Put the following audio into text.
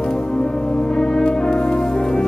(no speech)